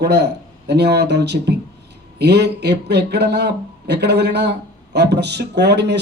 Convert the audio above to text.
కూడా ధన్యవాదాలు చెప్పి, ఎక్కడ వెళ్ళినా ఆ ప్రెస్ కోఆర్డినేషన్.